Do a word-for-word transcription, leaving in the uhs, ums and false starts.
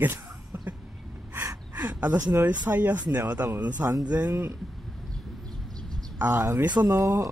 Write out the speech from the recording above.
けど。私の最安値は多分さんぜん、あ、みその。